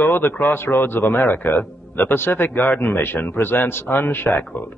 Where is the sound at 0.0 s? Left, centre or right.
Left.